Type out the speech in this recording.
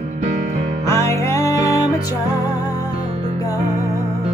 I am a child of God.